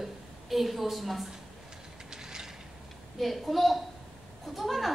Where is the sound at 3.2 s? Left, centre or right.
Centre.